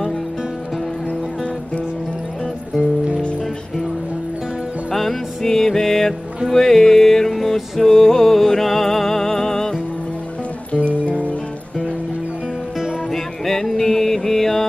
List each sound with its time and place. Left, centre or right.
4.9 s music: centre
10.9 s music: left
13.1 s music: centre